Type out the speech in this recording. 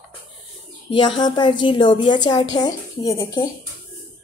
यहाँ पर जी लोबिया चाट है, ये देखें।